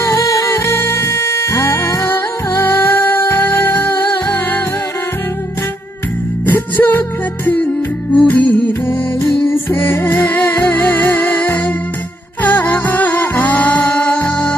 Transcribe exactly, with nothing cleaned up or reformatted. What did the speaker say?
아, 부초 같은 우리네 인생. 아, 아, 아.